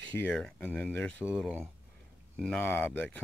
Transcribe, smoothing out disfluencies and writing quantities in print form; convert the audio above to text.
Here, and then there's a little knob that